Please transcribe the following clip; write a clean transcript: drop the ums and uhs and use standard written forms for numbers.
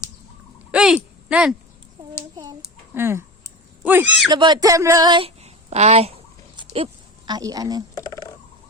เฮ้ย นั่น อุ้ยระเบิดเต็มเลย ไป อึ๊บอ่ะอีกอันหนึง